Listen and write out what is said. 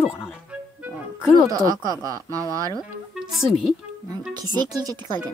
黒かなあれ。黒と赤が回る罪？何？奇跡寺って書いて。